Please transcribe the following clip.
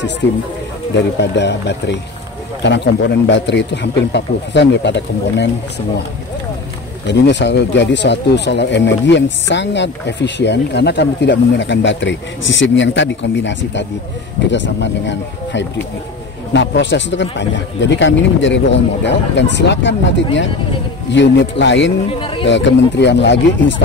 Sistem daripada baterai. Karena komponen baterai itu hampir 40% daripada komponen semua. Jadi ini jadi suatu solar energy yang sangat efisien karena kami tidak menggunakan baterai. Sistem yang tadi, kombinasi tadi, kerjasama dengan hybrid. Nah, proses itu kan panjang. Jadi kami ini menjadi role model dan silakan nantinya unit lain, kementerian lagi, instansi.